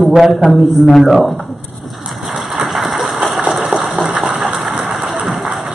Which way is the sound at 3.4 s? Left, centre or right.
Centre.